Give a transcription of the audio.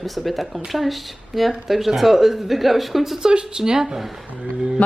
Sobie taką część, nie? Także Tak. co, wygrałeś w końcu coś, czy nie? Tak.